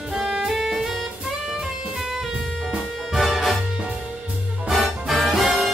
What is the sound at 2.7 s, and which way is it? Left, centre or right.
Music, centre.